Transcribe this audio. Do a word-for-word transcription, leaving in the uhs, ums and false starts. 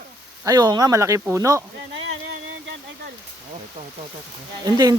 Ay, oo nga, malaki puno. Ayan, ayan, ayan, ayan, dyan, idol. Ito, ito, ito. Hindi, hindi.